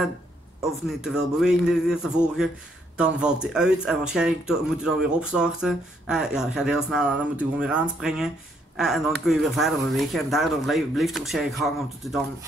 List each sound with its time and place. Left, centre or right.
0.8 s speech: centre